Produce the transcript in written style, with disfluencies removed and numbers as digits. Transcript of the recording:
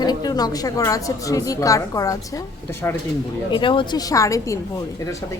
এখানে একটু নকশা করা আছে, 3D কাট করা আছে। এটা 3.5 ভরি আছে। এটা হচ্ছে 3.5 ভরি। এটার সাথে।